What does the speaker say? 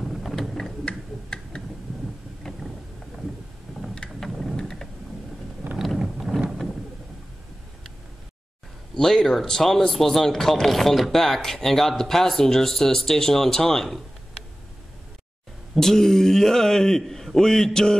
Later, Thomas was uncoupled from the back and got the passengers to the station on time. DA, we did